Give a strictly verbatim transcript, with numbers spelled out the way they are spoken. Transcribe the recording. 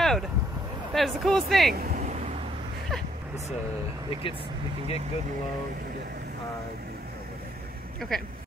Road. That is the coolest thing. This uh, it gets it can get good and low, it can get high, or whatever. Okay.